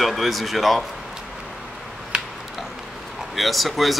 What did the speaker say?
CO2 em geral. E essa coisa.